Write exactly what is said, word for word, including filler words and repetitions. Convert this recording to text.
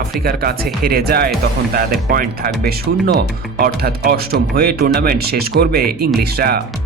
আফ্রিকার কাছে হেরে যায়, তখন তাদের পয়েন্ট থাকবে শূন্য, অর্থাৎ অষ্টম হয়ে টুর্নামেন্ট শেষ করবে ইংলিশরা।